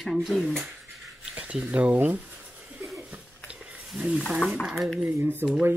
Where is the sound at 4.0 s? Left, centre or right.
Centre.